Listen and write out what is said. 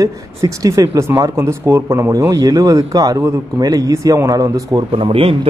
65+ mark வந்து score பண்ண முடியும். 70க்கு 60க்கு மேலே ஈஸியாக உங்களால் வந்து ஸ்கோர் பண்ண முடியும். இந்த